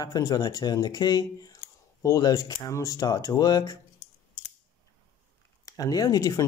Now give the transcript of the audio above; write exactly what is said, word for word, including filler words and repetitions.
Happens when I turn the key, all those cams start to work, and the only difference